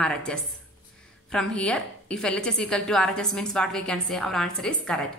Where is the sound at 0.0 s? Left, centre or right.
Centre.